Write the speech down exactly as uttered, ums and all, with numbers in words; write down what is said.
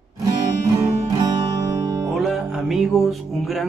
Hola amigos, un gran